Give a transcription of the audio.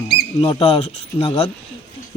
9টা নাগাদ।